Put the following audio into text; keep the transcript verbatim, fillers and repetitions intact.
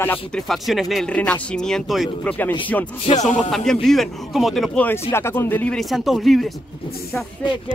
La putrefacción es el renacimiento de tu propia mención. Los hongos también viven, como te lo puedo decir acá con Delivery, sean todos libres. Ya sé que